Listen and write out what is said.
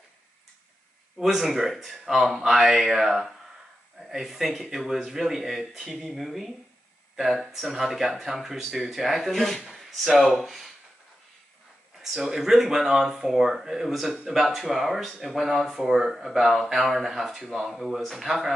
It wasn't great. I think it was really a TV movie that somehow they got Tom Cruise to act in it. So it really went on for, it was about 2 hours. It went on for about an hour and a half too long. It was a half an